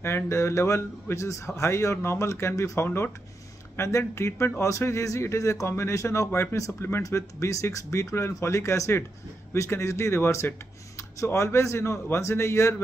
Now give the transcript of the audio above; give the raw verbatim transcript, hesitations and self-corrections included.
And uh, level which is high or normal can be found out. And then treatment also is easy. It is a combination of vitamin supplements with B six, B twelve and folic acid, which can easily reverse it. So always, you know, once in a year.